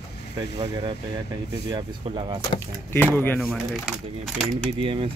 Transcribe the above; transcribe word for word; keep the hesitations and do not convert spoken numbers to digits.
Fridge वगैरह पे या कहीं पे भी आप इसको लगा सकते हैं। ठीक हो गया नुमान भाई। इसमें देखिए पेंट भी दिए हुए।